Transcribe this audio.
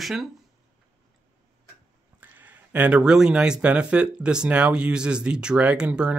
And a really nice benefit, this now uses the Dragonburner